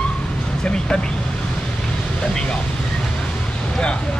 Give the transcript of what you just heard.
啥物？蛋饼？蛋饼哦，对啊。